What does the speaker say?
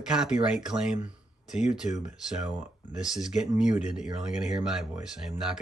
Copyright claim to YouTube, so this is getting muted. You're only going to hear my voice. I am not